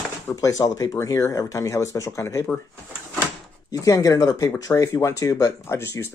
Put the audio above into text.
Replace all the paper in here every time you have a special kind of paper. You can get another paper tray if you want to, but I just use the